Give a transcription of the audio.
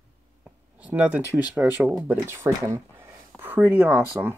It's nothing too special, but it's freaking pretty awesome.